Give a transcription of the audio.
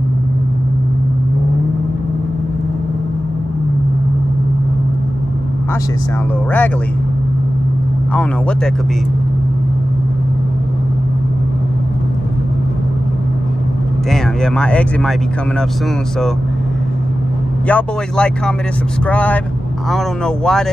My shit sound a little raggedy. I don't know what that could be. Damn, yeah, my exit might be coming up soon, so y'all boys like, comment, and subscribe. I don't know why the